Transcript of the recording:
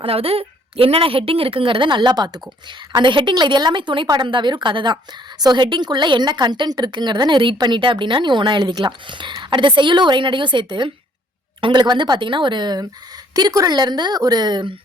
அதாவது என்னென்ன ஹெட்டிங் இருக்குங்கிறத நல்லா பார்த்துக்கும். அந்த ஹெட்டிங்கில் இது எல்லாமே துணைப்பாடம் தான், வெறும் கதை தான். ஸோ ஹெட்டிங்குள்ளே என்ன கண்டென்ட் இருக்குங்கிறத நான் ரீட் பண்ணிட்டேன் அப்படின்னா நீ ஓனாக எழுதிக்கலாம். அடுத்த செய்யுளும் உரைநடையும் சேர்த்து உங்களுக்கு வந்து பார்த்தீங்கன்னா ஒரு திருக்குறள்லேருந்து ஒரு